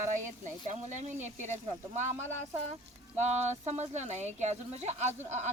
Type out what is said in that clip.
चारा येत नाही, त्यामुळे आम्ही नेपिरच घालतो. मग आम्हाला असं समजलं नाही की अजून म्हणजे अजून.